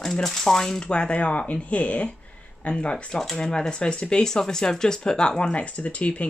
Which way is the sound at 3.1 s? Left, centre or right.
Centre.